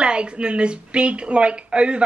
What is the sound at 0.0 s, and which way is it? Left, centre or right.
A woman's voice, right.